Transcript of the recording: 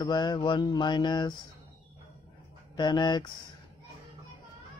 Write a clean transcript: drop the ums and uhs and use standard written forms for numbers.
By 1 minus tan x.